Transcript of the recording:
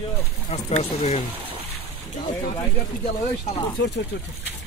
আস্তে আস্তে দেখেন।